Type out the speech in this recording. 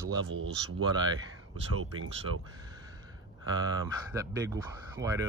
Levels what I was hoping. So that big white